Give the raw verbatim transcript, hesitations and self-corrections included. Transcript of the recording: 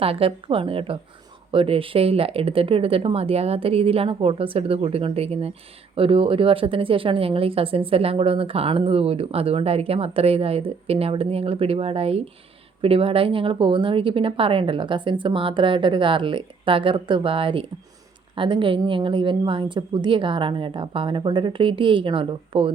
തകർക്കുവാണ് കേട്ടോ, ഒരു രക്ഷയില്ല. എടുത്തിട്ടും എടുത്തിട്ടും മതിയാകാത്ത രീതിയിലാണ് ഫോട്ടോസ് എടുത്ത് കൂട്ടിക്കൊണ്ടിരിക്കുന്നത്. ഒരു ഒരു വർഷത്തിന് ശേഷമാണ് ഞങ്ങൾ ഈ കസിൻസ് എല്ലാം കൂടെ ഒന്ന് കാണുന്നത് പോലും. അതുകൊണ്ടായിരിക്കാം അത്ര ഇതായത്. പിന്നെ അവിടുന്ന് ഞങ്ങൾ പിടിപാടായി പിടിപാടായി ഞങ്ങൾ പോകുന്ന വഴിക്ക് പിന്നെ പറയണ്ടല്ലോ, കസിൻസ് മാത്രമായിട്ടൊരു കാറിൽ തകർത്ത് വാരി. അതും കഴിഞ്ഞ് ഞങ്ങൾ ഇവൻ വാങ്ങിച്ച പുതിയ കാറാണ് കേട്ടോ. അപ്പോൾ അവനെ കൊണ്ടൊരു ട്രീറ്റ് ചെയ്യിക്കണമല്ലോ. പോകുന്ന.